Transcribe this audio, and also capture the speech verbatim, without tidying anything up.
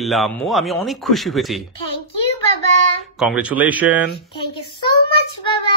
আম্মু, আমি অনেক খুশি হয়েছি। Thank you, Baba. Congratulation. Thank you so much, Baba.